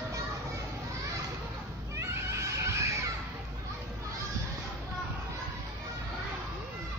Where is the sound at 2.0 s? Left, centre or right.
Right.